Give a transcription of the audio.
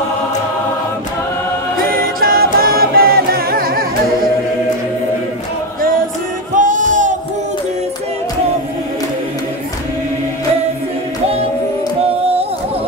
Ke tla mamela. Ke sephofu, ke sephofu, ke sephofu.